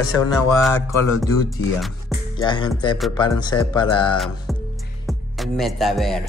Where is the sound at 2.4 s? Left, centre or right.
Centre.